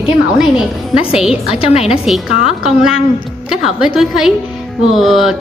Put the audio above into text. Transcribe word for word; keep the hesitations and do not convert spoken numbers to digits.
Cái mẫu này nè, nó sẽ ở trong này nó sẽ có con lăn kết hợp với túi khí vừa.